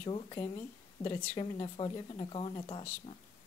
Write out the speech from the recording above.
Gjuhë kemi drejtshkrimin e foljeve në kohën e tashme.